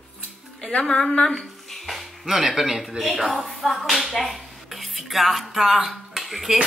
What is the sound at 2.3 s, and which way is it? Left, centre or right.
Speech, centre.